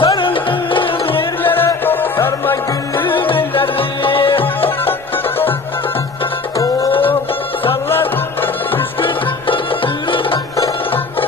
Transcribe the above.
Sarıldım yerlere, sarma gülüm elleri. Oh, sallar, püskül, ürün.